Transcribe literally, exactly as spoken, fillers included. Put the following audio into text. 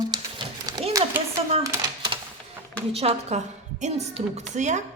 І написана, дівчатка, інструкція.